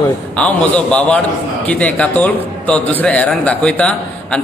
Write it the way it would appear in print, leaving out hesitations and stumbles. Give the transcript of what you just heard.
हांव म्हजो बावाड कितें कातोल तो दुसऱ्या हेरांक दाखयता आनी.